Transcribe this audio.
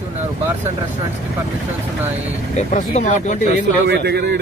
ఉన్నారు. Bars and restaurants కి permissions ఉన్నాయి. ప్రస్తుతం అటువంటి ఏం లేవు సార్. దగ్గర.